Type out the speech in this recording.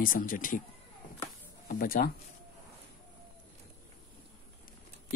नहीं समझे ठीक। अब बचा।